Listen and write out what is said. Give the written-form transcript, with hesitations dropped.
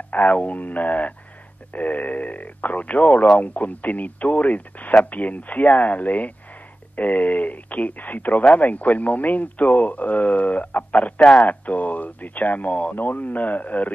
A un crogiolo, a un contenitore sapienziale che si trovava in quel momento appartato, diciamo, non